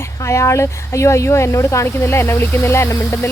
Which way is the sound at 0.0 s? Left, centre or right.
Left.